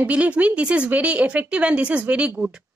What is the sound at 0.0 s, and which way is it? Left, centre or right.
A woman's voice, centre.